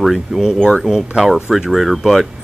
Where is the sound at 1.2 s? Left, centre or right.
Centre.